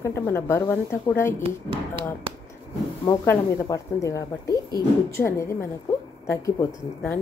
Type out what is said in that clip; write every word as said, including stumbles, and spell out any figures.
ఎందుకంటే మన బరువు అంతా కూడా ఈ మోకాళ్ళ మీద పడుతుంది కాబట్టి ఈ గుజ్జు అనేది మనకు తగ్గిపోతుంది. దాన్ని.